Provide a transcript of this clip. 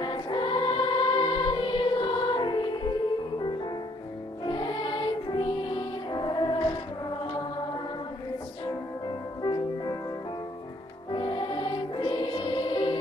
Annie Laurie gave me her promise true. Gave me.